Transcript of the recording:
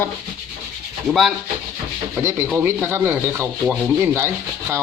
อยู่บ้าน บ่ได้เป๋นโควิดนะครับเนอะ แต่เขากั๋วผมอิ่มได้ ข่าว